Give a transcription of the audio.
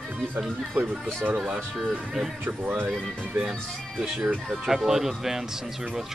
I mean, you played with Bastardo last year at AAA and Vance this year at AAA. I played with Vance since we were both